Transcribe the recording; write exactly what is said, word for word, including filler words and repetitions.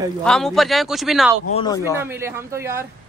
हम ऊपर जाएं, कुछ भी ना हो, कुछ भी ना मिले, हम तो यार।